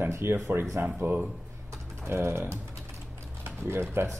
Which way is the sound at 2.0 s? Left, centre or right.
Right.